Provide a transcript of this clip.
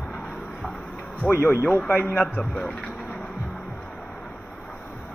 おいおい、妖怪になっちゃったよ。